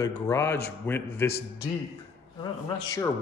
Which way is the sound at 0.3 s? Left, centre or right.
Centre.